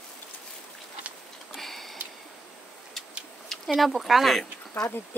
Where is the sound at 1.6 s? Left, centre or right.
Centre.